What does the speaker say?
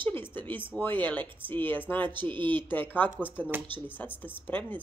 Učili ste vi svoje lekcije, znači i te kako ste naučili. Sad ste spremni.